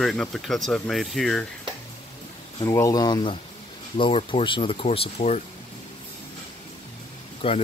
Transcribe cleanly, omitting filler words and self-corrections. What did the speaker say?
Straighten up the cuts I've made here and weld on the lower portion of the core support. Grind